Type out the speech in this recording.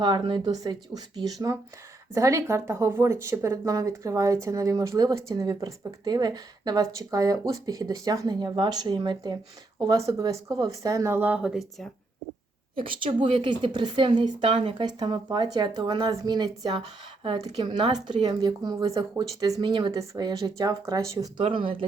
Гарно і досить успішно. Взагалі карта говорить, що перед вами відкриваються нові можливості, нові перспективи, на вас чекає успіх і досягнення вашої мети. У вас обов'язково все налагодиться. Якщо був якийсь депресивний стан, якась там апатія, то вона зміниться таким настроєм, в якому ви захочете змінювати своє життя в кращу сторону. Для